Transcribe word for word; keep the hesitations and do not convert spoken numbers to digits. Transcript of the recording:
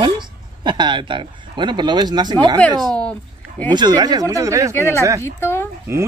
Años? Bueno, pero luego ves, nacen No, grandes. Pero este, Muchas gracias, muchas gracias. Quede larguito.